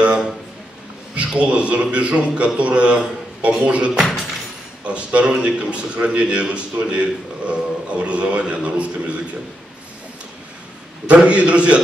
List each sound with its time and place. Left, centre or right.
0.0 s a sound: right
1.1 s a man's voice: right
11.1 s a man's voice: right